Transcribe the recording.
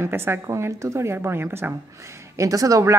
Empezar con el tutorial. Bueno, ya empezamos. Entonces doblamos.